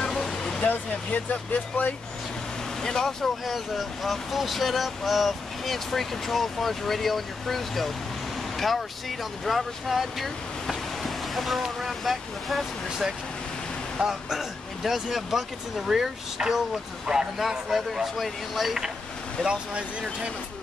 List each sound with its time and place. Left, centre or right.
0.1 s vehicle: centre
0.6 s speech: left
2.8 s speech: centre
3.4 s speech: centre
13.9 s speech: centre
14.8 s speech: centre
19.4 s speech: right